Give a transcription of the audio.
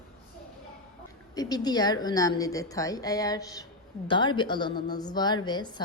Ve bir diğer önemli detay, eğer dar bir alanınız var ve